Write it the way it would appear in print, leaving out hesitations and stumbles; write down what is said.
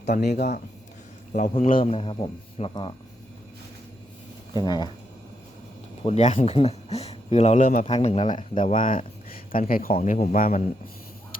ตอนนี้ก็ เราเพิ่งเริ่มนะครับผม แล้วก็ ยังไงอะ พูดยากกันนะคือเราเริ่มมาพักหนึ่งแล้วแหละ แต่ว่าการขายของนี่ผมว่ามัน